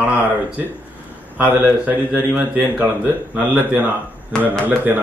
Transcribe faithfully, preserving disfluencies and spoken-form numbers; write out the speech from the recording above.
ஆற வச்சு அதில் சரி சரியாக தேன் கலந்து நல்ல தேனாக, இந்த மாதிரி நல்ல தேனாக.